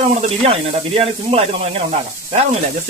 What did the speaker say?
നമ്മുടെ ബിരിയാണി കേട്ടോ. ബിരിയാണി സിമ്പിളായിട്ട് നമ്മൾ എങ്ങനെ ഉണ്ടാക്കാം, വേറെ ഒന്നുമില്ല. ജസ്റ്റ്.